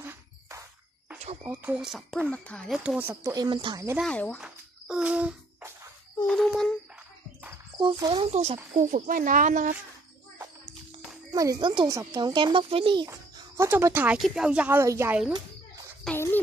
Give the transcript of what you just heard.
ชอบเอาโทรศัพท์เพื่อนมาถ่ายและโทรศัพท์ตัวเองมันถ่ายไม่ได้วะเออ ดูมัน ครูฝึกต้องโทรศัพท์ครูฝึกว่ายน้ำนะครับ มันต้องโทรศัพท์ของแกมบักไว้ดิเขาจะไปถ่ายคลิปยาวๆใหญ่ๆนะ แต่นี่